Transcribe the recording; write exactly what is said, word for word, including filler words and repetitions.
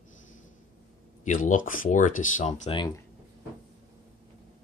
You look forward to something.